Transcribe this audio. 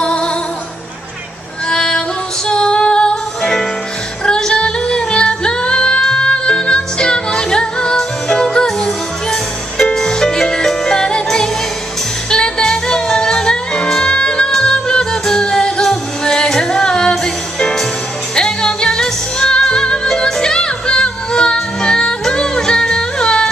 Et combien le soir,